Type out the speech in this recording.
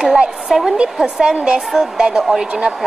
Like 70% lesser than the original price.